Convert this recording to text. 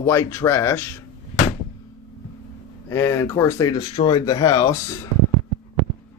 White trash. And of course they destroyed the house.